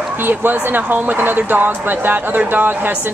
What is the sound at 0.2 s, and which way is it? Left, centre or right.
Speech, right.